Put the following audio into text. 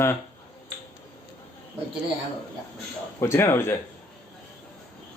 കൊച്ചിനെ ഞാൻ വിളിച്ചോളാം. കൊച്ചിനെയാണോ വിളിച്ചേ?